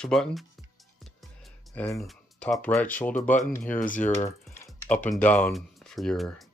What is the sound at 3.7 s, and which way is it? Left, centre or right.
Speech, left.